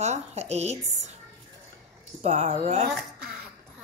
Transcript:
Ha'etz. Baruch.